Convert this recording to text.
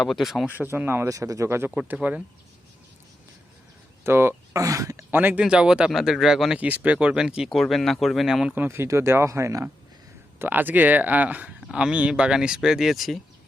যাবতীয় সমস্যার জন্য আমাদের সাথে যোগাযোগ করতে পারেন। তো অনেক দিন যাবত আপনাদের ড্রাগনে কি স্প্রে করবেন, কি করবেন না করবেন এমন কোনো ভিডিও দেওয়া হয় না। তো আজকে আমি বাগান স্প্রে দিয়েছি।